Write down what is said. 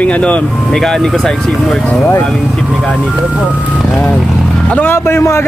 Ano, mekaniko sa Eximworks. Alright. Aming chief mechanic. Yan. Ano nga ba yung mga